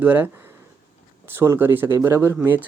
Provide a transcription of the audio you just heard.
દ્વારા સોલ્વ કરી શકાય, બરાબર? મેથ.